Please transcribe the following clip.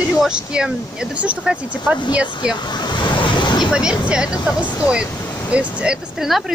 Сережки, да все, что хотите, подвески. И поверьте, это того стоит. То есть эта страна.